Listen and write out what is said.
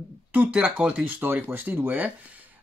Tutte raccolte di storie questi due.